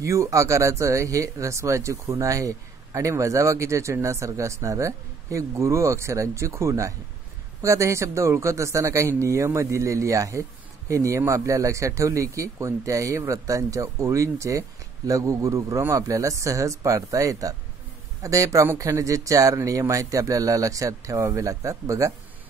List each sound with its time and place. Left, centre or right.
0.0 s speech: right